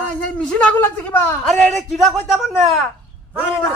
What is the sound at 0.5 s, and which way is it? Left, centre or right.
Speech, centre.